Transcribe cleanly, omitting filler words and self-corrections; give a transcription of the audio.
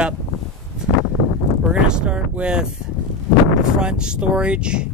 Up. We're going to start with the front storage.